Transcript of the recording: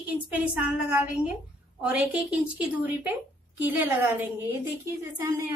Inch पे निशान लगा लेंगे और 1-1 इंच की दूरी पे कीले लगा लेंगे। ये देखिए, जैसे हमने।